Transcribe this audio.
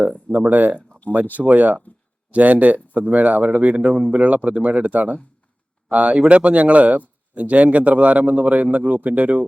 നമ്മുടെ മരിച്ചുപോയ ജയന്റെ പ്രതിമയുടെ, അവരുടെ വീടിന്റെ മുൻപിലുള്ള പ്രതിമയുടെ അടുത്താണ്. ഇവിടെ ഇപ്പം ഞങ്ങൾ ജയൻ ഗന്ധർവതാരം എന്ന് പറയുന്ന ഗ്രൂപ്പിന്റെ ഒരു